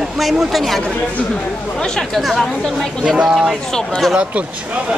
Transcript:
Mai multă neagră. Așa, că de la munte nu mai cu neagră, mai sobru. De la turci.